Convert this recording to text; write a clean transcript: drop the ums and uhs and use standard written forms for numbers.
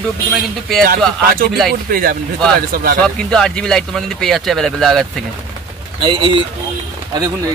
অব্দি তোমরা কিন্তু পেয়ে যাচ্ছ। 4 5 অব্দি পেয়ে যাবেন, ভেতরে আছে সব রাখা। সব কিন্তু RGB light তোমরা কিন্তু পেয়ে যাচ্ছ অ্যাভেলেবেল দাদার থেকে। এই দেখুন।